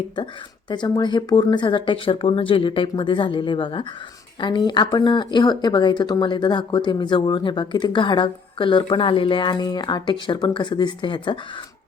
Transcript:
निघतं. त्याच्यामुळे हे पूर्ण ह्याचा टेक्स्चर पूर्ण जेली टाईपमध्ये झालेलं आहे बघा. आणि आपण हे बघा, इथं तुम्हाला एकदा दाखवते मी जवळून. हे बघा, किती गाढा कलर पण आलेला आहे आणि टेक्स्चर पण कसं दिसतं ह्याचं.